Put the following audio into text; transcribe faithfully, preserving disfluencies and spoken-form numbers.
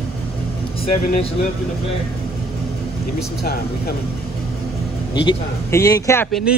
Seven inch lip in the back. Give me some time. We coming. He, he ain't capping.